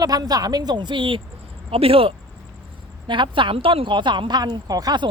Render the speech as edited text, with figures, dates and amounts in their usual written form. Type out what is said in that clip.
ละ1,300เองส่งฟรีเอาไปเถอะ นะครับ3ต้นขอ3,000ขอค่าส่ง